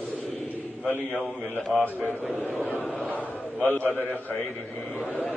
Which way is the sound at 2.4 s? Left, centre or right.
Left.